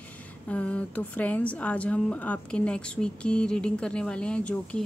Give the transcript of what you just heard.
तो फ्रेंड्स, आज हम आपके नेक्स्ट वीक की रीडिंग करने वाले हैं जो कि